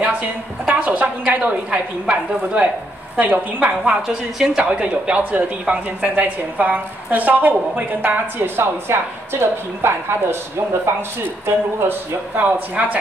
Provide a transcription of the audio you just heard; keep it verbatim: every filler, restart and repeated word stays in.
要先，大家手上应该都有一台平板，对不对？那有平板的话，就是先找一个有标志的地方，先站在前方。那稍后我们会跟大家介绍一下这个平板它的使用的方式，跟如何使用到其他展。